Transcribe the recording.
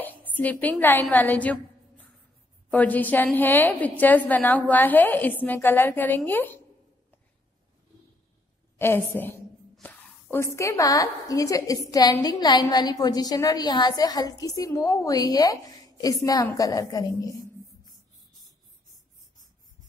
Sleeping line वाले जो position है, पिक्चर्स बना हुआ है, इसमें कलर करेंगे ऐसे। उसके बाद ये जो स्टैंडिंग लाइन वाली पोजीशन और यहाँ से हल्की सी मूव हुई है, इसमें हम कलर करेंगे।